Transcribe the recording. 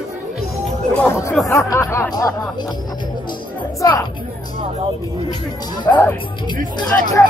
Sir.